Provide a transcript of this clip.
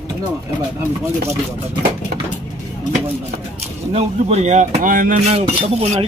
என்ன விட்டு போறீங்க? நான் என்ன தப்பு பண்ண?